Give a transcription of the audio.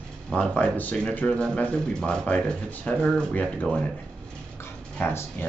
Modified the signature of that method. We modified its header. We have to go in and pass in.